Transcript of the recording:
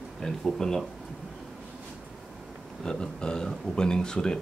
And open up the opening so that